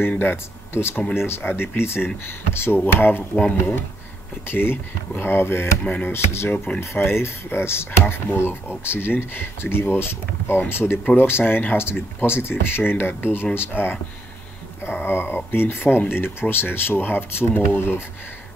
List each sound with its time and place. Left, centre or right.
0.2 s speech: left
4.5 s speech: left